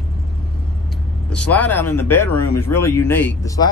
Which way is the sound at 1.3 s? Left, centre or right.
Centre.